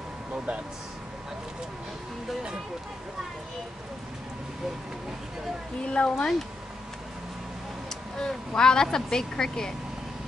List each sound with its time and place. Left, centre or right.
5.9 s speech: left
8.2 s speech: centre